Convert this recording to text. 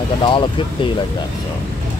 Like $1.50 like that. So.